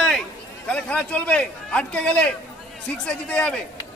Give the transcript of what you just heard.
তাহলে খেলা চলবে, আটকে গেলে সিক্সে জিতে যাবে।